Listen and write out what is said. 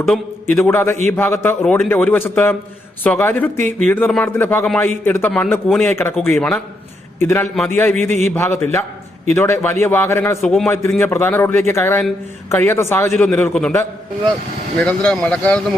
ഇതുകൂടാതെ ഈ ഭാഗത്ത് റോഡിന്റെ ഒരു വശത്ത് സ്വകാര്യ വ്യക്തി വീട് നിർമ്മാണത്തിന്റെ ഭാഗമായി എടുത്ത മണ്ണ് കൂനയായി കിടക്കുകയുമാണ്. ഇതിനാൽ മതിയായ വീതി ഈ ഭാഗത്തില്ല. ഇതോടെ വലിയ വാഹനങ്ങൾ സുഗമമായി തിരിഞ്ഞ് പ്രധാന റോഡിലേക്ക് കയറാൻ കഴിയാത്ത സാഹചര്യവും നിലനിൽക്കുന്നുണ്ട്. നിരന്തരം മഴക്കാലത്ത്.